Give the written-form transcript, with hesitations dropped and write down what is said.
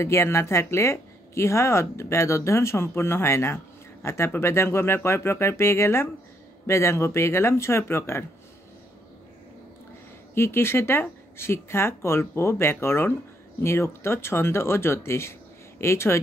জ্ঞান না থাকলে কি হয়? বেদ অধ্যয়ন সম্পূর্ণ হয় না। আর তারপর বেদাঙ্গ আমরা কয় প্রকার পেয়ে গেলাম? বেদাঙ্গ পেয়ে গেলাম 6 প্রকার। কি কি সেটা? শিক্ষা, কল্প, ব্যাকরণ, নিরুক্ত, ছন্দ ও জ্যোতিষ। এই 6টি।